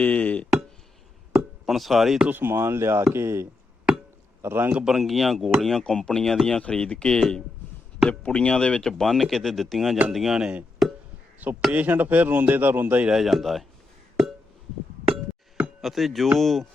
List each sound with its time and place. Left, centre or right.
0.0 s a sound: left
1.3 s a sound: centre
2.3 s speech: right
4.4 s a man's voice: right
4.7 s speech: centre
10.8 s a sound: centre
11.7 s speech: right
13.1 s speech: centre
15.8 s speech: centre